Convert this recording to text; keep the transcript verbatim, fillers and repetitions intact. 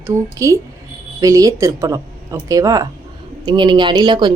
தூக்கி வெளியே திருப்பணும். ஓகேவா? இங்கே நீங்கள் அடியில் கொஞ்சம்.